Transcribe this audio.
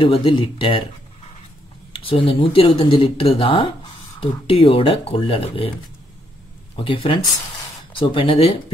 20 litre. So இந்த 125 litre தான் தொட்டியோட கொள்ளளவு. Okay friends, so இப்போ என்னது?